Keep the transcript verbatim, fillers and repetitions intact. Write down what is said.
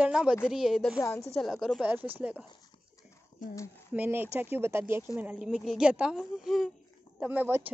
इधर ना बजरी है, इधर ध्यान से चला करो, पैर फिसलेगा। मैंने अच्छा क्यों बता दिया कि मैं नाली में गिर गया था। तब मैं बहुत।